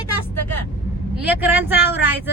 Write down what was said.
असतं का? लेकरांचं आवरायचं.